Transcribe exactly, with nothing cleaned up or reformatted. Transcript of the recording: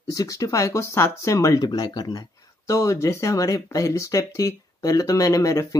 Sixty five को सात से मल्टीप्लाई करना है। तो जैसे हमारे पहली स्टेप थी, पहले तो मैंने मेरे।